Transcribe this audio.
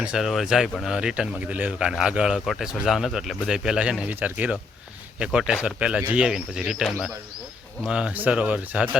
સરોવર જાય પણ રિટર્નમાં કીધું લેવું, કારણ આગળ કોટેશ્વર જવાનું હતું, એટલે બધા પહેલાં છે ને વિચાર કર્યો કે કોટેશ્વર પહેલાં જઈ આવીને પછી રિટર્નમાં સરોવર હતા.